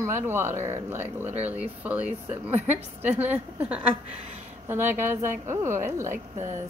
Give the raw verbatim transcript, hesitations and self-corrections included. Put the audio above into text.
Mud water and like literally fully submersed in it. And like I was like, oh, I like this.